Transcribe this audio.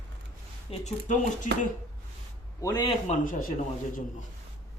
এই ছোট্ট মসজিদে অনেক মানুষ আসে নামাজের জন্য।